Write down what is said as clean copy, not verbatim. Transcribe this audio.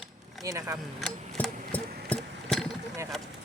นี่นะครับ เนี่ยครับ